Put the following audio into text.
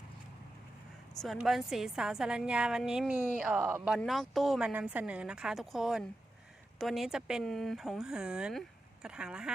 สวนบอนสีสาวสรัญญาวันนี้มีบอนนอกตู้มานำเสนอนะคะทุกคน ตัวนี้จะเป็นหงเหินกระถางละ